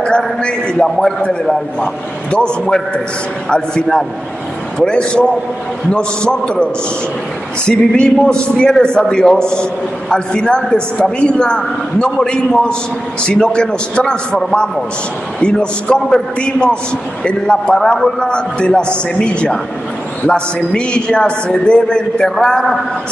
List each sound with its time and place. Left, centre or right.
0.4 s a man's voice: centre
0.8 s a man's voice: centre
2.3 s a man's voice: centre